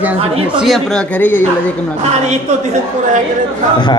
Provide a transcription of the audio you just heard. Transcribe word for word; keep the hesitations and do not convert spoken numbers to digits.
Siempre la quería y yo le dije que me la comprara. Arito, dicen por allá.